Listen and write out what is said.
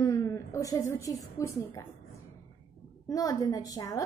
Уже звучит вкусненько. Но для начала